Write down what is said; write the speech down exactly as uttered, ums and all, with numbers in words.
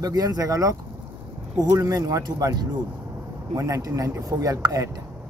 Bekuyenzeka lokho, uhulumeni wathi ubandlululo ngo-nineteen ninety-four uyaliqeda.